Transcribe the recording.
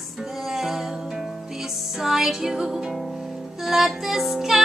There beside you, let this.